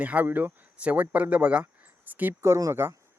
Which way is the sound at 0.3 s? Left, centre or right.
Right.